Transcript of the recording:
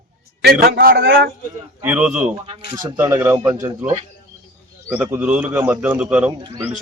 ఈరోజు కిషన్ తాండా గ్రామ పంచాయతీలో గత కొద్ది రోజులుగా మద్యం దుకాణం బెల్ట్.